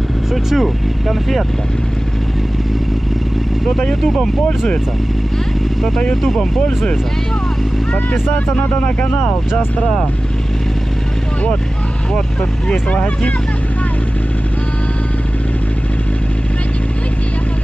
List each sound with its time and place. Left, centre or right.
0.3 s speech: centre
6.2 s speech: centre
8.8 s speech: left
12.9 s speech: left